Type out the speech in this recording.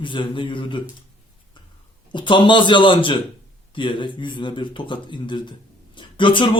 Üzerine yürüdü. "Utanmaz yalancı!" diyerek yüzüne bir tokat indirdi. "Götür.